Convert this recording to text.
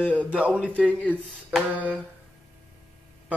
The only thing is.